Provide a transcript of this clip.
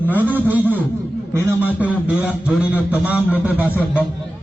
મોડું થઈ ગયું એના માટે હું બે હાથ જોડીને તમામ લોકો પાસે.